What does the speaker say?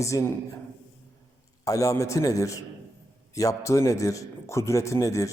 Alameti nedir? Yaptığı nedir? Kudreti nedir?